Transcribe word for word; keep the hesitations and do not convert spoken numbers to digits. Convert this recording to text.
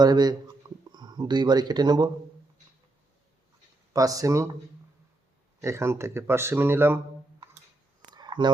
দুইবারে কেটে নেব। পাঁচ সেমি, এখান থেকে পাঁচ সেমি নিলাম।